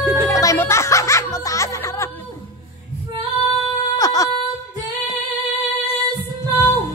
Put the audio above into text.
Patay mo ta. Mataas na ron. From this moment.